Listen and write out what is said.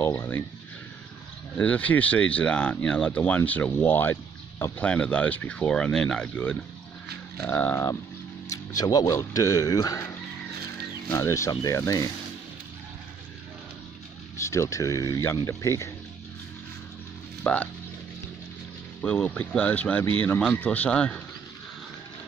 I think. There's a few seeds that aren't, you know, like the ones that are white. I've planted those before and they're no good. So what we'll do, no, there's some down there. Still too young to pick, but we will pick those maybe in a month or so.